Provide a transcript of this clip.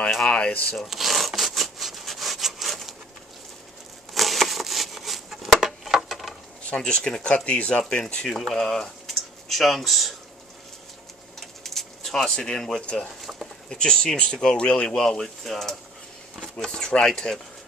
My eyes, so I'm just going to cut these up into chunks, toss it in with the, it just seems to go really well with Tritip.